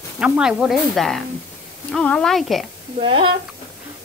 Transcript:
I'm like, what is that? Oh, I like it.